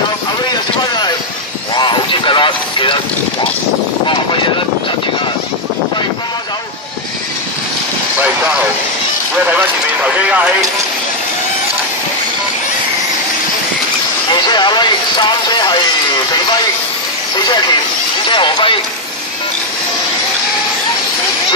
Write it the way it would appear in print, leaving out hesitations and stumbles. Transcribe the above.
阿威又試翻上嚟，哇，好接近啦，其實，哇，哇，威嘢得七折啊！喂，幫幫手，喂，吳家豪，而家睇翻前面頭車加起，二車阿威，三車係肥輝，四車係田，五車何輝。